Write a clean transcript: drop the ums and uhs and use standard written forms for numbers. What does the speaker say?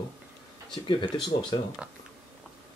쉽게 뱉을 수가 없어요.